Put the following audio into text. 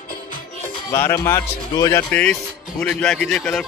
12 मार्च 2023, full enjoy कीजिए colour.